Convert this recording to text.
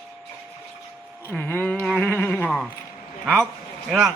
เอาพี่น้อง